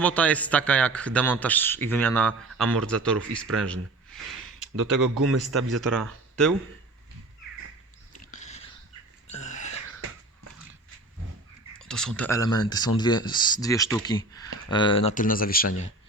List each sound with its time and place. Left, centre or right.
0.0 s speech: centre
4.8 s a man's voice: right
5.5 s speech: centre
8.3 s biting: left
9.2 s a sound: left
11.9 s speech: centre; by 15.9 s left